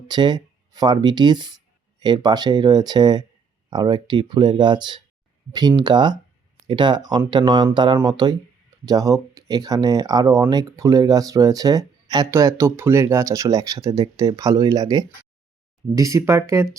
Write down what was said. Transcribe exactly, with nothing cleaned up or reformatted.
হচ্ছে ফারবিটিস, এর পাশেই রয়েছে আরও একটি ফুলের গাছ ভিনকা, এটা অনেকটা নয়নতারার মতোই। যা হোক, এখানে আরো অনেক ফুলের গাছ রয়েছে। এত এত ফুলের গাছ আসলে একসাথে দেখতে ভালোই লাগে। ডিসি পার্কের।